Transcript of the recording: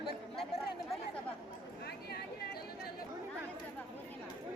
ಬರ್ರಿ.